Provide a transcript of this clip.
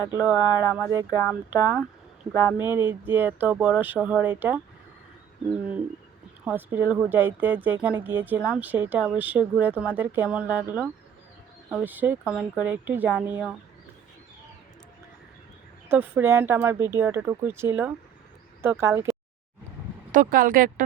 লাগলো। আর আমাদের গ্রামের এই যে এত বড় শহর, এটা হসপিটাল হোজাইতে যেখানে গিয়েছিলাম সেইটা অবশ্যই ঘুরে তোমাদের কেমন লাগলো অবশ্যই কমেন্ট করে একটু জানিও। তো ফ্রেন্ড, আমার ভিডিওটাটুকু ছিল। তো কালকে একটা।